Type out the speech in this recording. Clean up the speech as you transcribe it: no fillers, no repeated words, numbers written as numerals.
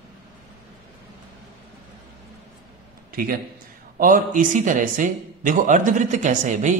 ठीक है। और इसी तरह से देखो अर्धवृत्त कैसे है भाई,